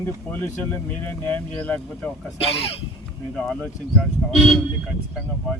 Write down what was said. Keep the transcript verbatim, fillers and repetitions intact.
పోలీసులు మీరే న్యాయం చేయలేకపోతే ఒక్కసారి మీరు ఆలోచించాల్సిన అవసరం ఉంది. ఖచ్చితంగా.